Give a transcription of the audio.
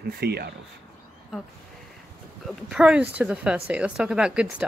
See out of. Okay. Pros to the fursuit. Let's talk about good stuff.